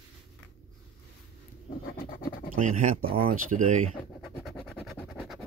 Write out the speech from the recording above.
Playing half the odds today.